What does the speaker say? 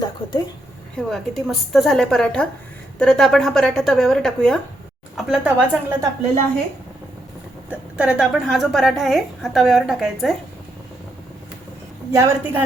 दाखवते. हे बघा किती मस्त झालाय पराठा. तर आता आपण हा पराठा तव्यावर टाकूया. आपला तवा चांगला तापलेला आहे. तर आता आपण हा जो पराठा आहे हा तव्यावर टाकायचा आहे. यावरती.